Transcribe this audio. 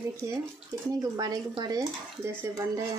देखिए कितने गुब्बारे गुब्बारे जैसे बन रहे हैं।